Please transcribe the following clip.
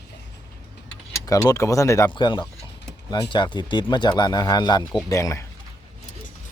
ก็รถกับท่านได้ดับเครื่องดอก หลังจากที่ติดมาจากร้านอาหารร้านกกแดงนะ